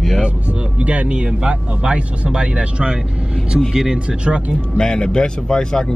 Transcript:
Yep. That's what's up. You got any advice for somebody that's trying to get into trucking? Man, the best advice I can